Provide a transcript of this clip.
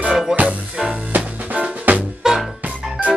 Over everything.